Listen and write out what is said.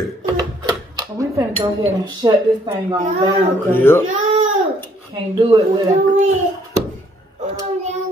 We finna go ahead and shut this thing on down. Yep. Can't do it with it.